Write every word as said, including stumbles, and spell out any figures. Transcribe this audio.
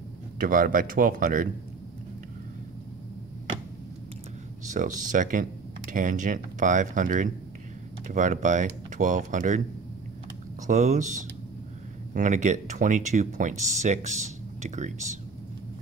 Divided by twelve hundred. So second tangent five hundred divided by twelve hundred, close. I'm gonna get twenty-two point six degrees.